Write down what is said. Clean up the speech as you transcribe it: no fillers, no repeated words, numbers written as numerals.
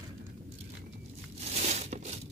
(no speech)